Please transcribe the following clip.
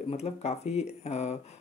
मतलब काफ़ी।